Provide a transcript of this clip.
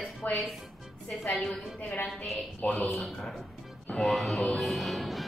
Después se salió un integrante O lo sacaron. O lo.